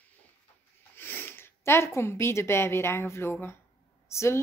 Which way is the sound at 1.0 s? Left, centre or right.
Left.